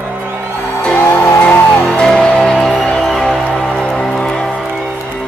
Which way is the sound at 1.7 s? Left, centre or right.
Left.